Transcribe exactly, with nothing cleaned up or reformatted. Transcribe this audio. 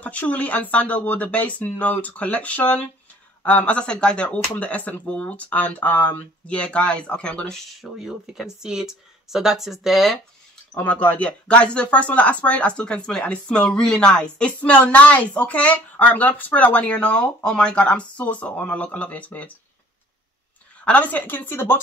Patchouli and Sandalwood, the base note collection. Um, as I said, guys, they're all from the Essence Vault. And um, yeah, guys, okay, I'm gonna show you if you can see it. So that is there. Oh my god, yeah. Guys, this is the first one that I sprayed. I still can smell it, and it smells really nice. It smells nice, okay? All right, I'm gonna spray that one here now. Oh my god, I'm so, so, oh my god, I love it. Wait. And obviously, you can see the bottle.